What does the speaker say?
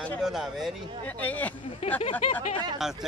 La Beri.